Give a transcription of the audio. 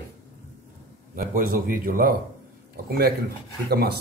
Nós pôs o vídeo lá, ó. Olha como é que ele fica macio.